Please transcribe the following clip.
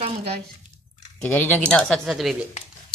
Lama, guys. Okay, jadi jom kita tengok satu-satu Beyblade.